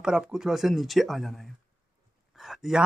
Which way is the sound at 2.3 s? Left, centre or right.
Centre.